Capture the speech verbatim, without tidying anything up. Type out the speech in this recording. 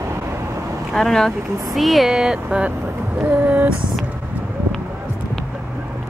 I don't know if you can see it, but look at this.